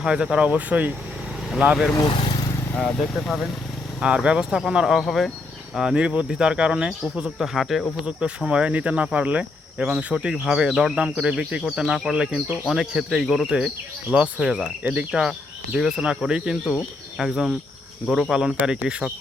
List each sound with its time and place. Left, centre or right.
0.0 s speech: centre
2.7 s speech: centre
4.0 s speech: centre
5.7 s speech: centre